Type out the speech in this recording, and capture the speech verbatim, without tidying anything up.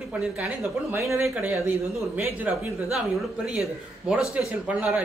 பண்ணியிருக்காங்க. இந்த பொண்ணு மைனரே கிடையாது, இது வந்து ஒரு மேஜர் அப்படின்றது அவங்களோட பெரிய இது. மொலஸ்டேஷன் பண்ணாரா?